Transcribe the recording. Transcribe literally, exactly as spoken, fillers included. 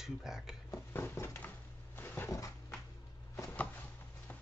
Two pack.